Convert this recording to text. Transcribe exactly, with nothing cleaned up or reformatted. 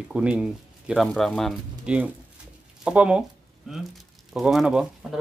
Kuning kiram raman. Iki apa mau? Hmm? Bokongan apa?